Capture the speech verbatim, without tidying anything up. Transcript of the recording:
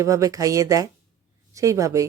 যেভাবে খাইয়ে দেয় সেইভাবেই।